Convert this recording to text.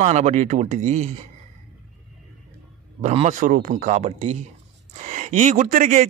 అనబడేటువంటిది బ్రహ్మస్వరూపం కాబట్టి ఈ గుర్తిరిగే.